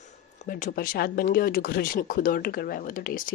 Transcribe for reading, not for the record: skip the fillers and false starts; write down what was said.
But जो प्रसाद बन गया और जो गुरुजी ने खुद ऑर्डर करवाया वो तो टेस्टी।